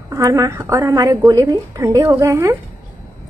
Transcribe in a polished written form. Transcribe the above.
और हमारे गोले भी ठंडे हो गए हैं।